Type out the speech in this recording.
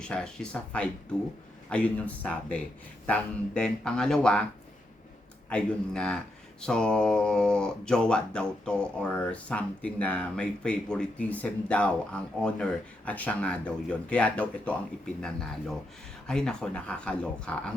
Siya, she's a 5'2". Ayun yung sabi. Then pangalawa, ayun nga. So, jowa daw to or something na may favoritism daw ang owner at siya nga daw yon. Kaya daw ito ang ipinanalo. Ay nako, nakakaloka. Ang